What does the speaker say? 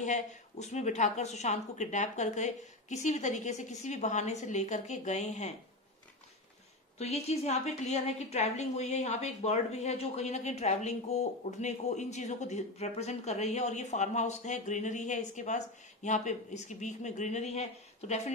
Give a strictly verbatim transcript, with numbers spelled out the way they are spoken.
है उसमें बिठाकर सुशांत को किडनैप करके किसी भी तरीके से किसी भी बहाने से लेकर के गए हैं। तो ये चीज यहाँ पे क्लियर है कि ट्रैवलिंग हुई है। यहाँ पे एक बर्ड भी है जो कहीं ना कहीं ट्रैवलिंग को, उड़ने को, इन चीजों को रिप्रेजेंट कर रही है। और ये फार्म हाउस है, ग्रीनरी है इसके पास, यहाँ पे इसकी बीक में ग्रीनरी है, तो डेफिनेटली।